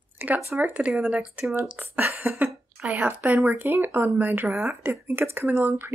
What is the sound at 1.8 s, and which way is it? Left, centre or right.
Speech, right.